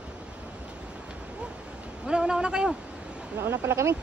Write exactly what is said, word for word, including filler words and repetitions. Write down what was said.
Una, una, una kayo. Una-una pala kami.